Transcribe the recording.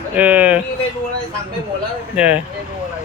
เออ มีเมนูอะไรสั่งไปหมดแล้ว เนี่ย เมนูอะไร